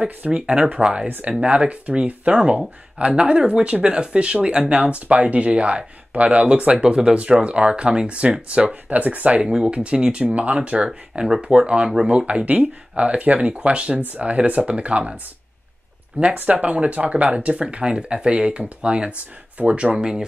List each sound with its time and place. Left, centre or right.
0.3 s speech: right
8.8 s speech: right
9.7 s speech: right
10.9 s speech: centre; by 15.1 s right
16.1 s speech: right